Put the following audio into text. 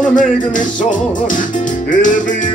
Make me sore. If you